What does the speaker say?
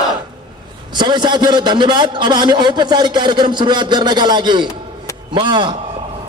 सबै साथीहरूलाई धन्यवाद। अब हामी औपचारिक कार्यक्रम सुरुवात गर्नका लागि म।